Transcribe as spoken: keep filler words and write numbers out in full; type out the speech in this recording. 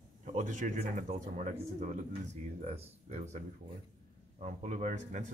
Older children and adults are more likely to develop the disease, as it was said before. Um, poliovirus can